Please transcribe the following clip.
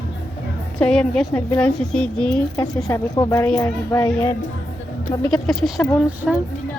So ayan guys, nagbilang si CJ kasi sabi ko barya ang ibayad. Mabigat kasi sa bulsa.